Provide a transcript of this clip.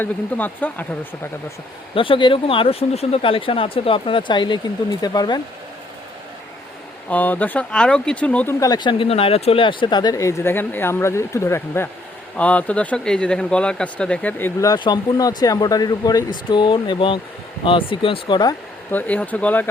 আসবে কিন্তু মাত্র 1800 টাকা। দর্শক, এরকম আরও সুন্দর সুন্দর কালেকশন আছে, তো আপনারা চাইলে কিন্তু নিতে পারবেন। দর্শক, আরও কিছু নতুন কালেকশন কিন্তু নাইরা চলে আসছে তাদের। এই যে দেখেন, আমরা একটু ধরে রাখেন ভাইয়া। তো দর্শক, এই যে দেখেন গলার কাজটা দেখেন, এগুলা সম্পূর্ণ হচ্ছে এমব্রয়ডারির উপরে স্টোন এবং সিকোয়েন্স করা। তো এই হচ্ছে গলার।